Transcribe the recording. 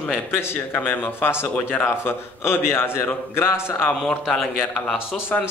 Mais précieux quand même face au Jaraaf, 1 but à 0 grâce à Mor Talla Nguer à la.